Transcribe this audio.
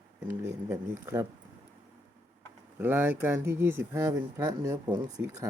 เป็นเหรียญแบบนี้ครับ รายการที่ 25 เป็นพระเนื้อผงสีขาว